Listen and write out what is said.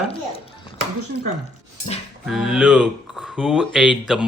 Душенька. Look who ate the